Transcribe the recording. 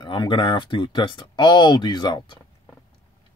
I'm gonna have to test all these out.